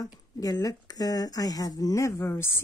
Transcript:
قال لك I have never.